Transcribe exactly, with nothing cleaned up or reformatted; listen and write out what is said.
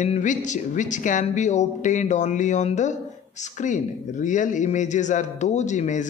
In which which can be obtained only on the screen. Real images are those images.